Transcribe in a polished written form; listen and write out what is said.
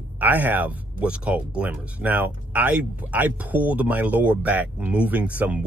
I have what's called glimmers. Now, I pulled my lower back moving some